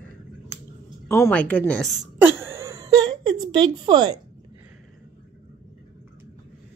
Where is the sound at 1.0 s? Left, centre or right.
Centre.